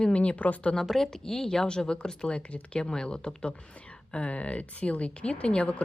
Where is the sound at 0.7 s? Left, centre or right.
Centre.